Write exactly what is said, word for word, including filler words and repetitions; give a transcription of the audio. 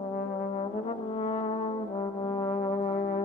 (no speech)